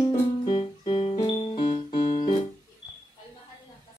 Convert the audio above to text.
Kalmahan lang.